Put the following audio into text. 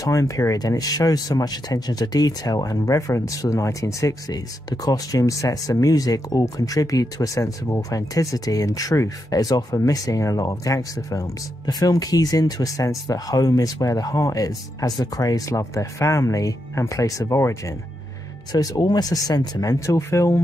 Time period, and it shows so much attention to detail and reverence for the 1960s. The costumes, sets and music all contribute to a sense of authenticity and truth that is often missing in a lot of gangster films. The film keys into a sense that home is where the heart is, as the Krays love their family and place of origin. So it's almost a sentimental film.